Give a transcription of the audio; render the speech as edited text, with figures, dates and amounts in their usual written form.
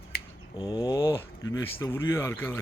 Oh, güneş de vuruyor arkadaşlar.